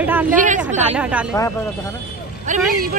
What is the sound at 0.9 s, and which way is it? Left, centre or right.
Speech, centre.